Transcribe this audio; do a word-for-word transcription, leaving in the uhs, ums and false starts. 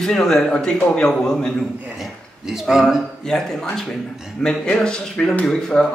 Finder ud af det, og det går vi og roder med nu. Ja, det er spændende. Og, ja, det er meget spændende. Ja. Men ellers så spiller vi jo ikke før.